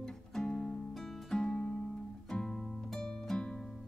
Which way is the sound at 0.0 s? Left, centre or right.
Centre.